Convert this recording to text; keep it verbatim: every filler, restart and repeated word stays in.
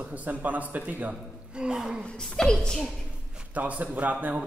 Jsem pana Spetiga. Strýček! Ptal se u vrátného.